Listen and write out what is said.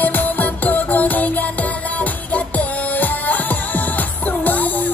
몸만 보고 내가 날라리 같대요. So what?